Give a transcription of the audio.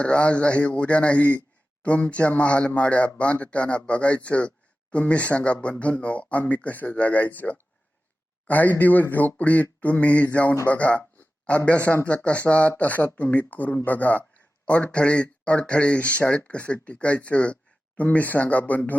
आज आहे उद्या नाही. तुमच्या महालमाड्या बांधताना बघायचं. तुम्ही सांगा बंधूंनो, आम्ही कसं जगायचं? काही दिवस झोपडीत तुम्हीही जाऊन बघा. अभ्यास आमचा कसा तसा तुम्ही करून बघा. अडथळे अडथळे शाळेत कसं टिकायचं? तुम्ही सांगा बंधू.